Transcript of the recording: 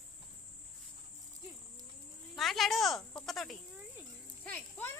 మాట్లాడు కుక్కతోటి.